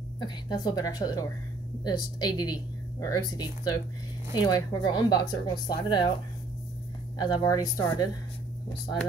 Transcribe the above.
Okay, that's a little better. I shut the door. It's ADD or OCD. So anyway, we're going to unbox it. We're going to slide it out as I've already started. We'll slide it.